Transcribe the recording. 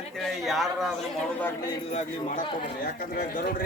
ಅಂತೇಳಿ ಯಾರ ಅದನ್ನ ಮಾಡೋದಾಗ್ಲಿ ಇದಾಗ್ಲಿ ಮಾಡಕ್ ಹೋಗ್ಬೇಡ್ರಿ. ಯಾಕಂದ್ರೆ ಗರುಡ್ರಿ.